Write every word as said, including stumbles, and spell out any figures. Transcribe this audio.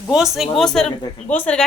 গোস, এই গোসের গোসের।